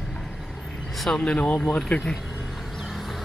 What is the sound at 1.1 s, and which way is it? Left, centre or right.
Speech, centre.